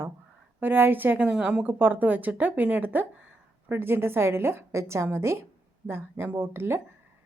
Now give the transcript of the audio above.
ഒരാഴ്ചയൊക്കെ നമുക്ക് പുറത്ത് വെച്ചിട്ട് പിന്നെ എടുത്ത് ഫ്രിഡ്ജിന്റെ സൈഡിൽ വെച്ചാൽ മതി. ഇതാ ഞാൻ ബോട്ടിൽ.